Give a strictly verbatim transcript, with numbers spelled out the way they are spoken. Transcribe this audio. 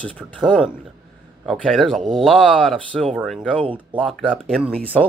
Per ton. Okay, there's a lot of silver and gold locked up in these.